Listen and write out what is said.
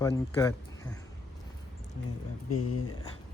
วันเกิด นี่มี